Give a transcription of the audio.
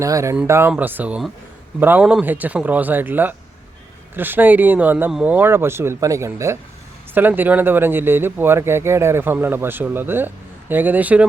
രണ്ടാം പ്രസവം ബ്രൗണും HFും ക്രോസ് ആയിട്ടുള്ള കൃഷ്ണഗിരിയിൽ നിന്ന് വന്ന മോഴ പശു വിൽപ്പനയ്ക്കുണ്ട്. സ്ഥലം തിരുവനന്തപുരം ജില്ലയിൽ പൂവാർ KK diary ഫാമിലാണ് പശു ഉള്ളത്. ഏകദേശം ഒരു